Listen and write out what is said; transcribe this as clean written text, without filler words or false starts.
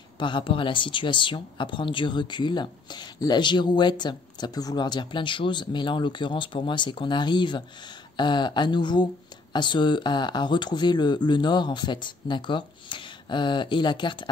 Par rapport à la situation, à prendre du recul. La girouette, ça peut vouloir dire plein de choses, mais là, en l'occurrence, pour moi, c'est qu'on arrive à nouveau à retrouver le nord, en fait, d'accord? Et la carte